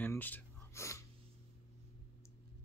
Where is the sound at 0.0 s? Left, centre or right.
Centre.